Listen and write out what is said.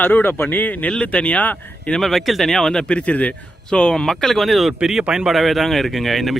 அறுவடை பண்ணி நெல் தனியாக, இந்த மாதிரி வைக்கல் தனியாக வந்து பிரிச்சிருது. ஸோ மக்களுக்கு வந்து இது ஒரு பெரிய பயன்பாடாகவே தாங்க இருக்குங்க இந்த.